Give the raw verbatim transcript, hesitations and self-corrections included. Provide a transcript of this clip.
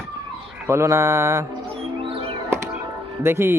হলো না। দেখি।